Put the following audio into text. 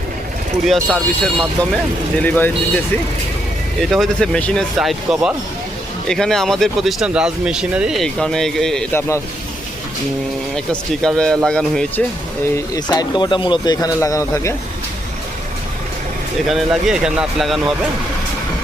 Courier সার্ভিসের মাধ্যমে delivery দিতেছি। এটা হইতেছে মেশিনের সাইড কভার। এখানে আমাদের প্রতিষ্ঠান রাজ মেশিনারি, এই কারণে এটা আপনার একটা স্টিকার লাগানো হয়েছে। এই সাইড কভারটা মূলত এখানে লাগানো থাকে, এখানে লাগিয়ে এখানে নাট লাগানো হবে।